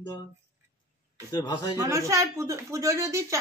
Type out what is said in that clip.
মনসার পুজো যদি।